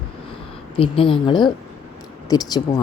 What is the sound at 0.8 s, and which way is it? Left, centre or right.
Speech, left.